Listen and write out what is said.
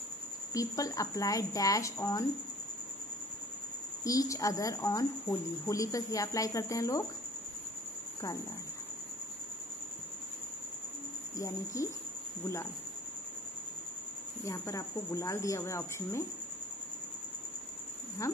People apply dash on each other on Holi. Holi पर क्या apply करते हैं लोग? कलर, यानी कि गुलाल। यहाँ पर आपको गुलाल दिया हुआ है ऑप्शन में, हम।